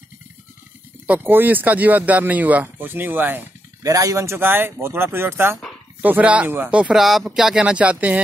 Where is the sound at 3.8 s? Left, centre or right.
Right.